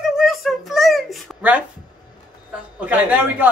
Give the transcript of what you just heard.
The whistle, please! Ref. Okay, there we go.